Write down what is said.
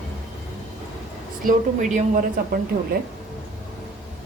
Slow to मीडियमवरच आपण ठेवलं आहे.